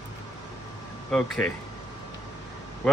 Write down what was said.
Okay.